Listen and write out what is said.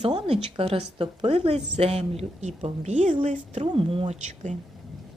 Сонечка розтопили землю і побігли струмочки.